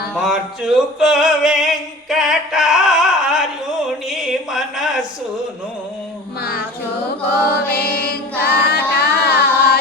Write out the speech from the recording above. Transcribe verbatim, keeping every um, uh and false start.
మార్చుకో వెంకటార్యుని మనసును. మార్చుకో వెంకటార్యుని.